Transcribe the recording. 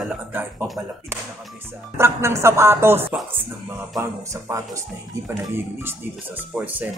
Lakad dahil papalapit na kami sa truck ng sapatos. Box ng mga bagong sapatos na hindi pa nare-release dito sa Sports Center.